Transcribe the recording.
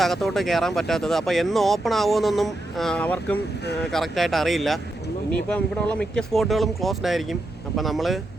അകത്തോട്ട് കയറാൻ പറ്റാത്തത്. അപ്പോൾ എന്ന് ഓപ്പൺ ആവുമെന്നൊന്നും അവർക്കും കറക്റ്റായിട്ട് അറിയില്ല. ഇനിയിപ്പം ഇവിടെ ഉള്ള മിക്ക സ്പോട്ടുകളും ക്ലോസ്ഡ് ആയിരിക്കും. അപ്പോൾ നമ്മൾ